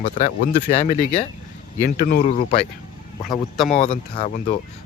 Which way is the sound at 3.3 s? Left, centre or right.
Centre.